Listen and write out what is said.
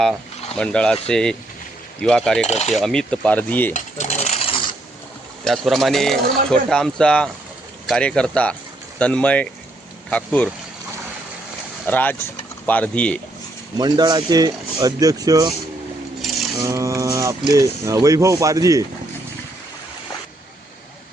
मंडळाचे युवा कार्यकर्ते अमित पारधिये, त्याचप्रमाणे छोटा आमचा कार्यकर्ता तन्मय ठाकूर, राज पारधिये. मंडळाचे अध्यक्ष आपले वैभव पारधी.